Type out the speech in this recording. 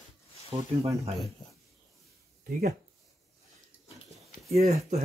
14.5, ठीक है। ये तो।